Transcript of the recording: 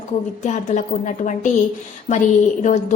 విద్యార్థులకు ఉన్నటువంటి మరి ఈరోజు.